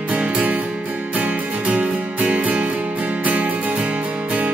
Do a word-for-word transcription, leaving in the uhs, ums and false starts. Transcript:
(no speech)